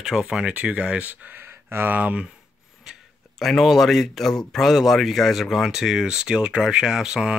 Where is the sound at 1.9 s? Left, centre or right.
Right.